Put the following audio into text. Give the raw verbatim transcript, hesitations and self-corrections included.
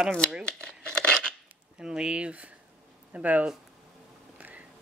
Bottom root and leave about